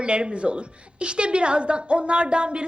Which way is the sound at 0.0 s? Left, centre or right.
Right.